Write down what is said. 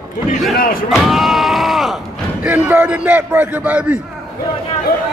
Who needs an announcer? Ah! Inverted net breaker, baby.